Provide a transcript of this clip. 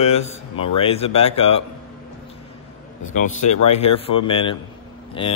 Is I'm gonna raise it back up. It's gonna sit right here for a minute. And